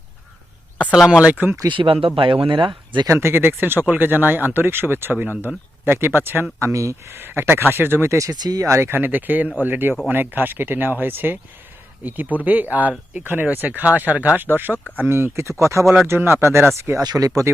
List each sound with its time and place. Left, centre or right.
0.9 s speech: centre
1.3 s speech: right
1.6 s speech: right
3.1 s speech: right
8.3 s speech: right
8.8 s speech: right
17.0 s speech: right